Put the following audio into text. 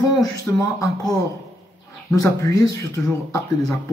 Justement encore nous appuyer sur toujours Actes des Apôtres.